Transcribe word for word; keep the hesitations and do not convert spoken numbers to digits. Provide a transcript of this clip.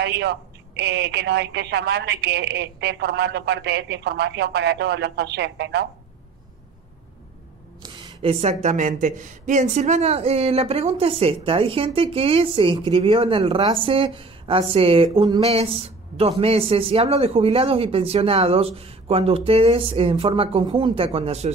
Radio eh, que nos esté llamando y que esté formando parte de esta información para todos los oyentes, ¿no? Exactamente. Bien, Silvana, eh, la pregunta es esta. Hay gente que se inscribió en el RASE hace un mes, dos meses, y hablo de jubilados y pensionados, cuando ustedes en forma conjunta con la